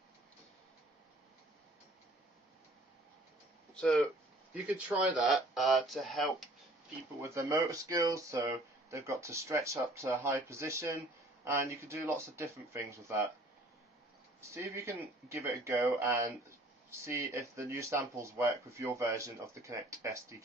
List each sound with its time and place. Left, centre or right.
3.7 s speech: centre
7.2 s speech: centre
14.5 s speech: centre